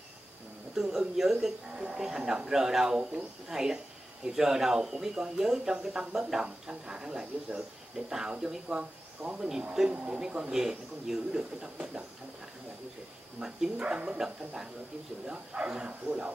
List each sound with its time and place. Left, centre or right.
0.7 s speech: centre
1.7 s speech: centre
13.7 s speech: centre